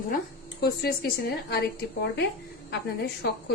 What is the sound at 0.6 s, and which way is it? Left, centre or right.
Speech, left.